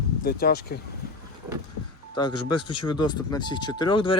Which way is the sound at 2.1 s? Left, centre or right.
Centre.